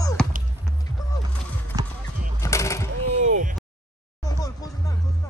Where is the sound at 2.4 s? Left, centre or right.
Centre.